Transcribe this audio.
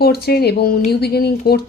করছেন এবং new beginning করতে।